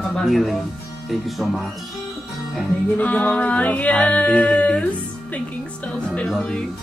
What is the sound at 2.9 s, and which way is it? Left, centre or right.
A capella, centre.